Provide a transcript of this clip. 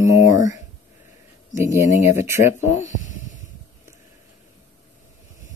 More beginning of a triple.